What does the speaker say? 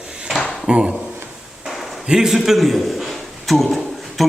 О. Їх зупинили тут.